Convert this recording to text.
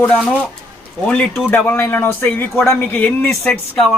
కూడాను ఓన్లీ 299 లోనే వస్తాయి. ఇవి కూడా మీకు ఎన్ని సెట్స్ కావాలి.